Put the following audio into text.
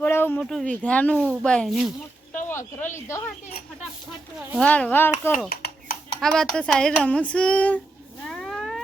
પડે એવું મોટું વીઘાનું બાયણ્યું. મોટો અઘરો લીધો હતી, ફટાફટ વળે. વાર વાર કરો. આ વાત તો સારી રમું છું.